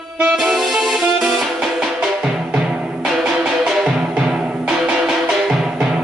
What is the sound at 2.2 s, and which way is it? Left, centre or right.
Drum, centre.